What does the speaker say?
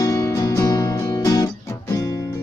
(no speech)